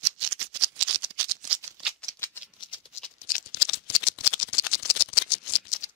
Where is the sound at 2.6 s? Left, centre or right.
Left.